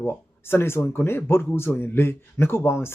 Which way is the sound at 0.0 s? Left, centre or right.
Left.